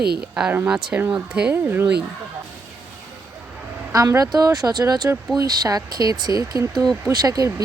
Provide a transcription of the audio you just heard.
আর মাছের মধ্যে রুই। আমরা তো সচরাচর পুঁই শাক খেয়েছি, কিন্তু পুঁই শাকের।